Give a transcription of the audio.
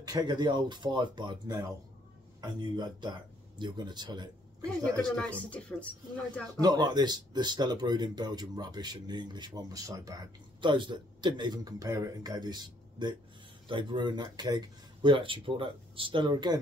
Keg of the old Five Bud now, and you add that, you're going to tell it. Yeah, you're going to notice the difference, no doubt. Not like this, the Stella brewed in Belgium rubbish, and the English one was so bad. Those that didn't even compare it and gave this, they'd ruined that keg. We actually bought that Stella again.